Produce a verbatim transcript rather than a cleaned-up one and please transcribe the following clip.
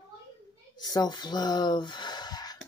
Self-love.